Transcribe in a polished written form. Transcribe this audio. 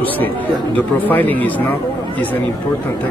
To say the profiling is an important.